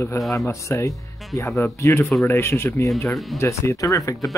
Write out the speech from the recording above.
Of her, I must say. We have a beautiful relationship, me and Jessie. Terrific, the